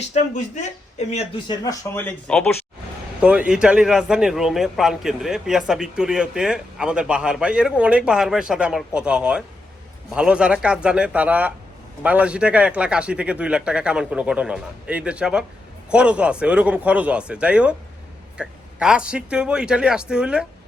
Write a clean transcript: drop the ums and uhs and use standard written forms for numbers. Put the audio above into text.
System বুঝতে এ মিয়া 2-4 মাস সময় লাগছে। অবশ্যই। তো ইটালির রাজধানী রোমের প্রাণকেন্দ্রে পিয়াসা ভিক্টোরিয়াতে আমাদের বাহার ভাই, এরকম অনেক বাহার ভাইয়ের সাথে আমার কথা হয়। ভালো যারা কাজ জানে তারা বাংলাদেশি টাকা 1,80,000 থেকে 2 লাখ টাকা কামান কোনো ঘটনা না। এই দেশে আবার খরচও আছে, ওইরকম খরচও আছে। যাই হোক, কাজ শিখতে হইব ইটালি আসতে হইলে।